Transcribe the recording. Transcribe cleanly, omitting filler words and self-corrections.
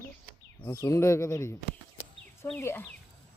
சுண்டேக்க தெரியும். சுண்டிய.